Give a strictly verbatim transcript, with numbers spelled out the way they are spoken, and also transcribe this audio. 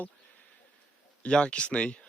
Якісний.